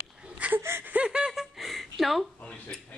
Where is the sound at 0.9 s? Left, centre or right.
Centre.